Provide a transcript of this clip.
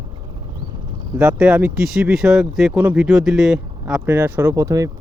যাতে আমি কৃষি বিষয়ক যে কোনো ভিডিও দিলে আপনারা সর্বপ্রথমে।